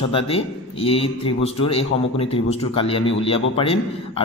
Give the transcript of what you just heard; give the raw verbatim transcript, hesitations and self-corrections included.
দি এই ত্ৰিভুজটোৰ, এই সমকোণী ত্ৰিভুজটোৰ কালি আমি উলিয়াব পাৰিম।